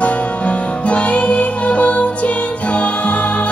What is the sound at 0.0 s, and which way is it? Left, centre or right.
Music, left.